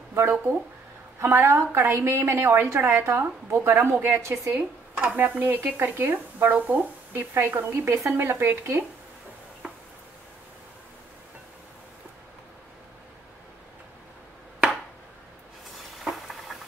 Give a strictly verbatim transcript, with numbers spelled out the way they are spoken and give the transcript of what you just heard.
वड़ों को। हमारा कढ़ाई में मैंने ऑयल चढ़ाया था, वो गर्म हो गया अच्छे से। अब मैं अपने एक एक करके वड़ों को डीप फ्राई करूंगी बेसन में लपेट के।